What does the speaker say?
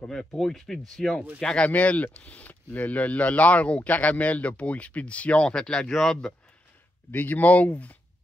Pro Expédition. Caramel, le leurre au caramel de Pro Expédition. On fait la job. Des guimauves.